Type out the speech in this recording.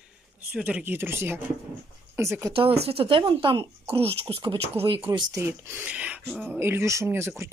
Все, дорогие друзья, закатала. Света, дай вон там кружечку с кабачковой икрой стоит. Ильюша мне закрутил.